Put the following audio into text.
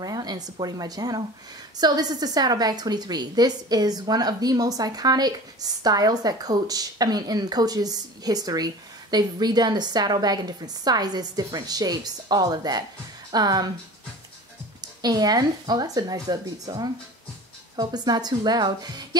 Around and supporting my channel. So this is the Saddlebag 23. This is one of the most iconic styles that in Coach's history. They've redone the saddlebag in different sizes, different shapes, all of that. And, oh, that's a nice upbeat song. Hope it's not too loud.